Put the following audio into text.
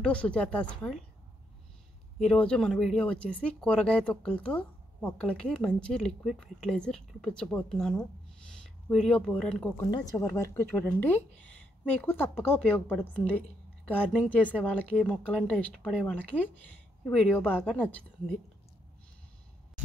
To Sujatha's world. ఈరోజు మన video వచ్చేసి కూరగాయ తొక్కలతో మొక్కలకి మంచి లిక్విడ్ ఫెర్టిలైజర్ చూపించబోతున్నాను. వీడియో బోర్ అనుకోకుండా చివరి వరకు చూడండి, మీకు తప్పక ఉపయోగపడుతుంది. గార్డెనింగ్ చేసే వాళ్ళకి, మొక్కలంటే ఇష్టపడే వాళ్ళకి ఈ వీడియో బాగా నచ్చుతుంది.